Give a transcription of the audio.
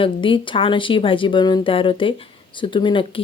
अगदी छान अशी भाजी बनवून तयार होते. सो तुम्ही नक्की.